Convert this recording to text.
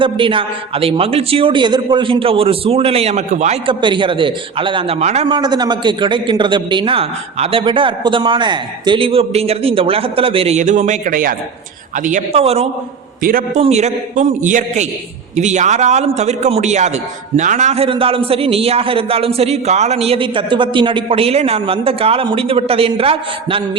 அப்படின்னா அதை மகிழ்ச்சியோடு எதிர்கொள்கின்ற ஒரு சூழ்நிலை நமக்கு வாய்க்கப் பெறுகிறது, அல்லது அந்த மனமானது நமக்கு கிடைக்கின்றது அப்படின்னா அதை விட அற்புதமான தெளிவு அப்படிங்கிறது இந்த உலகத்துல வேறு எதுவுமே கிடையாது. அது எப்ப வரும்? பிறப்பும் இறப்பும் இயற்கை, இது யாராலும் தவிர்க்க முடியாது. நானாக இருந்தாலும் சரி, நீயாக இருந்தாலும் சரி, கால நியதி தத்துவத்தின் அடிப்படையிலே நான் வந்த காலம் முடிந்து விட்டது என்றால் நான்.